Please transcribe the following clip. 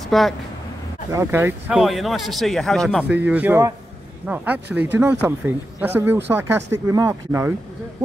Back. Okay. How are you? Nice to see you. How's your mum? Nice to see you as well. She all right? No, actually, do you know something? That's a real sarcastic remark, you know.